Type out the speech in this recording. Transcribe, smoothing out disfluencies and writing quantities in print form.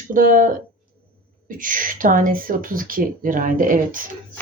Bu da 3 tanesi 32 liraydı. Evet.